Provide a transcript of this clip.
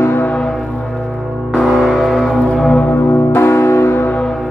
(no speech)